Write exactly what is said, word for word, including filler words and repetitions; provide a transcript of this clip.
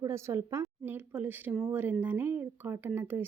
ಕೂಡ ಸ್ವಲ್ಪ nail polish ರಿಮೂವರಿಂದಾನೇ cotton ಅಥವಾ.